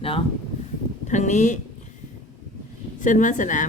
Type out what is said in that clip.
เนาะ ทางนี้ เส้นวาสนา